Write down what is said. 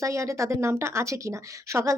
এসআইআরে তাদের নামটা আছে কিনা। সকাল।